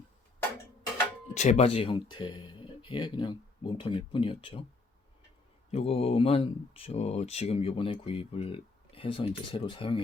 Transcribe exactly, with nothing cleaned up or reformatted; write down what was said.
제바지 형태의 그냥 몸통일 뿐이었죠. 요거만 저 지금 요번에 구입을 해서 이제 새로 사용해.